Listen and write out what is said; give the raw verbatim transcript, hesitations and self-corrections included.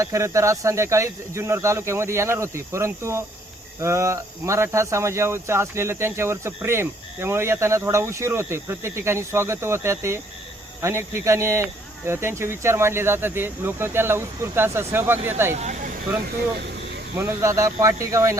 खरं तर आज संध्याकाळीच जुन्नर तालुक्यामध्ये येणार होते, परंतु अ, मराठा समाजाचं असलेलं त्यांच्यावरचं प्रेम, त्यामुळे येताना थोडा उशीर होते. प्रत्येक ठिकाणी स्वागत होत ते, अनेक ठिकाणी अ, त्यांचे विचार मांडले जातात, ते लोक त्यांना उत्स्फूर्त असा सहभाग देत आहेत. परंतु मनोजदादा पहाटे का होईना.